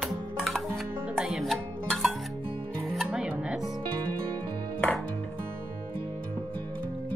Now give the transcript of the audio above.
Dodajemy majonez.